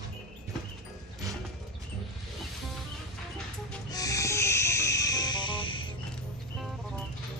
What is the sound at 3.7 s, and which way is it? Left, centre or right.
Owl, centre.